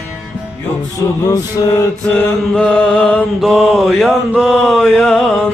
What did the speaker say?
Yoksulluk sırtından doyan doyan.